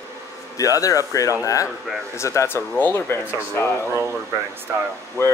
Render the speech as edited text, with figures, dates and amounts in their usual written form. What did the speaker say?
The other upgrade on that is that that's a roller bearing style. It's a roller bearing style.